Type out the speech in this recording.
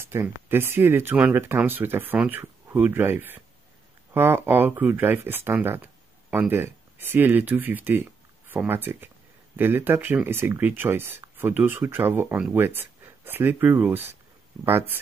System. The CLA 200 comes with a front wheel drive, while all-wheel drive is standard on the CLA 250 4MATIC. The later trim is a great choice for those who travel on wet, slippery roads but